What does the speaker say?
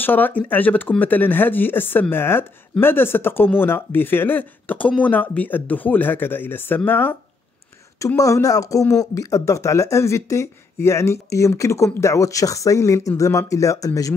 إن أعجبتكم مثلا هذه السماعات، ماذا ستقومون بفعله؟ تقومون بالدخول هكذا إلى السماعة، ثم هنا أقوم بالضغط على inviter، يعني يمكنكم دعوة شخصين للانضمام إلى المجموعة.